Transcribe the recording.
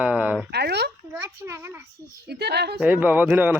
আৰু? এই বাবা, ধুনীয়া।